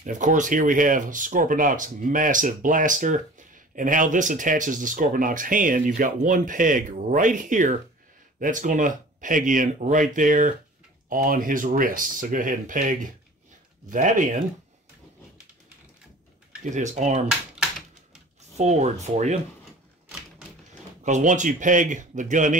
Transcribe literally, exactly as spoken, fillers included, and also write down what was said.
And of course, here we have Scorponok's massive blaster, and how this attaches to Scorponok's hand, you've got one peg right here that's gonna peg in right there on his wrist. So go ahead and peg that in. Get his arm forward for you, because once you peg the gun